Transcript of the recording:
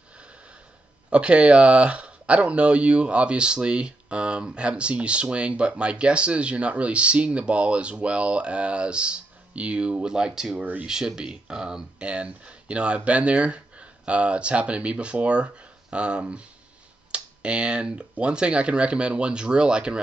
Okay, I don't know you, obviously. Haven't seen you swing, but my guess is you're not really seeing the ball as well as you would like to or you should be. And, you know, I've been there. It's happened to me before. And one thing I can recommend, one drill I can